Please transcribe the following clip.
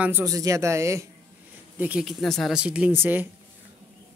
500 से ज़्यादा है। देखिए कितना सारा सीडलिंग्स है।